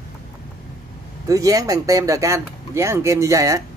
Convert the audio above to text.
Cứ dán bằng tem đề can, dán bằng kem như vậy á.